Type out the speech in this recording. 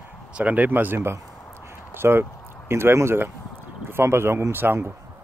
Saka ndaipi mazimba. So inzwai munzweka, ndofamba zvangu musango.